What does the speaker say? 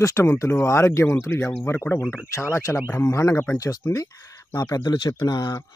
అదృష్టవంతులు, ఆరోగ్యవంతులు ఎవ్వరు కూడా ఉండరు. చాలా చాలా బ్రహ్మాండంగా పనిచేస్తుంది. మా పెద్దలు చెప్పిన.